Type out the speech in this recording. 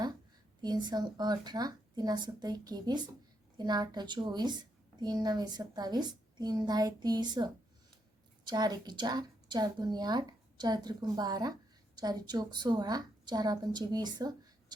3 संग 18, 3 7 21, 3 8 24, 3 9 27, 3 10 30, 4 1 4, 4 2 8, 4 त्रिकोण 12, 4 चौक 16, 4 पंचे 20.